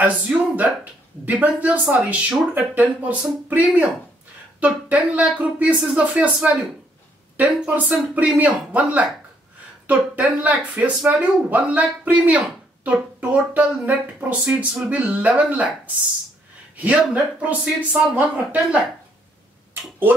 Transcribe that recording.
Assume that debentures are issued at 10% premium. So 10 lakh rupees is the face value. 10% premium, 1 lakh. So 10 lakh face value, 1 lakh premium. So total net proceeds will be 11 lakhs. Here net proceeds are 10 lakh.